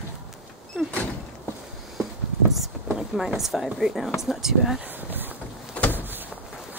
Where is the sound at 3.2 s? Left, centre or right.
Centre.